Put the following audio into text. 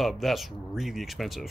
That's really expensive.